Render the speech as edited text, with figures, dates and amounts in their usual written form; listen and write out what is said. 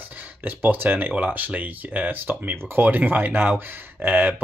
This button, it will actually stop me recording right now. But